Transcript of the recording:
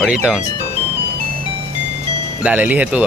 Ahorita 11. Dale, elige tú dos.